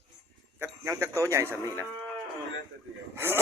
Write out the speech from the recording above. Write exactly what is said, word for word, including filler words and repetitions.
จักยังจักโตใหญ่สำนี่นะ